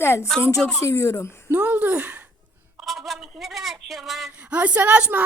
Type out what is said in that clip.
Seni çok seviyorum. Ne oldu? Ablam ikini ben açıyorum ha. Ha sen açma.